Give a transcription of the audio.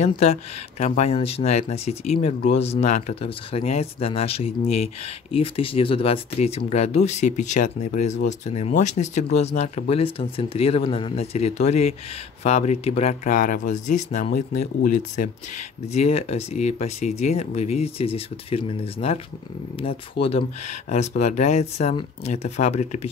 Компания начинает носить имя Гознак, которое сохраняется до наших дней. И в 1923 году все печатные производственные мощности Гознака были сконцентрированы на территории фабрики Брокара, вот здесь, на Мытной улице, где и по сей день вы видите здесь вот фирменный знак над входом, располагается эта фабрика.